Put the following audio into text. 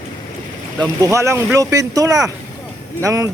Dambuhalang bluefin tuna ng